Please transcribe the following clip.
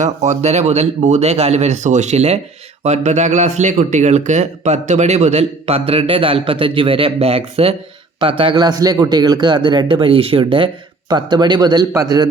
1:30 മുതൽ 3:15 വരെ സോഷ്യല്. ഒൻപതാം ക്ലാസ്സിലെ കുട്ടികൾക്ക് 10 മണി മുതൽ 12:45 വരെ മാത്സ്. 10-ാം ക്ലാസ്സിലെ കുട്ടികൾക്ക് അന്ന് രണ്ട് പരീക്ഷയുണ്ട്. 10 മണി മുതൽ 11.